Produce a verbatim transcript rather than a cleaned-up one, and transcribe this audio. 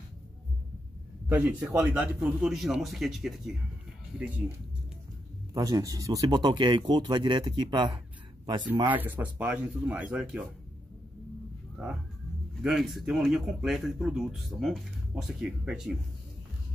Tá, gente? Isso é qualidade de produto original. Mostra aqui a etiqueta aqui, direitinho. Tá, gente? Se você botar o Q R Code, vai direto aqui pra, as marcas, para as páginas e tudo mais. Olha aqui, ó. Tá? Gangster, tem uma linha completa de produtos, tá bom? Mostra aqui, pertinho.